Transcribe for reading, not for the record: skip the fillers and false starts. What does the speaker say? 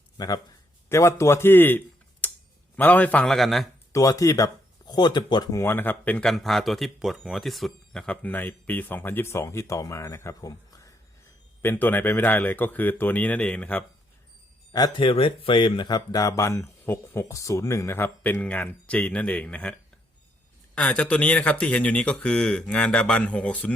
นะครับเรียกว่าตัวที่มาเล่าให้ฟังแล้วกันนะ ตัวที่แบบโคตรจะปวดหัวนะครับ เป็นกันพลาตัวที่ปวดหัวที่สุดนะครับ ในปี 2022 ที่ต่อมานะครับผม เป็นตัวไหนไปไม่ได้เลยก็คือตัวนี้นั่นเองนะครับ a t e r e Flame นะครับดาบัน 6601 นะครับ เป็นงานจีนนั่นเองนะฮะเจ้าตัวนี้นะครับที่เห็นอยู่นี้ก็คืองานดาบัน 6601